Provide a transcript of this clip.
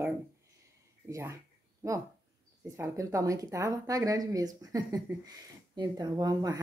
Já. Bom, vocês falam pelo tamanho que tava, tá grande mesmo. Então, vamos amarrar.